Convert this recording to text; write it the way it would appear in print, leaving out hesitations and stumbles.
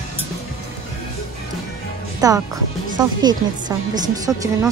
Так, салфетница 890.